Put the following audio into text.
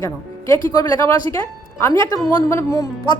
কেন? কে কী করবে লেখাপড়া শিখে? আমি একটা মন মানে পথ।